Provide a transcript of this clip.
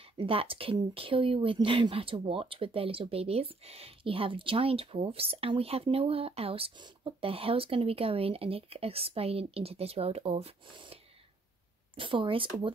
that can kill you with no matter what with their little babies. You have giant wolves, and we have nowhere else what the hell's going to be going and exploding into this world of forest. What